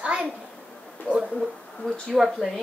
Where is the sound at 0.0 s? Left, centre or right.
Centre.